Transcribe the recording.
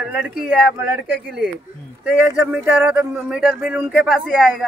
लड़की या लड़के के लिए, तो ये जब मीटर है तो मीटर बिल उनके pass ही आएगा।